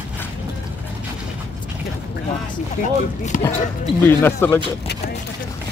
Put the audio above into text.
Binas talaga.